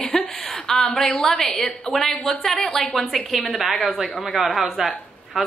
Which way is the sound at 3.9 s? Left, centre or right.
Centre.